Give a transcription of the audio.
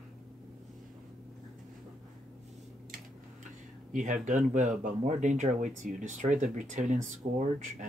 You have done well, but more danger awaits you. Destroy the Brutalion Scourge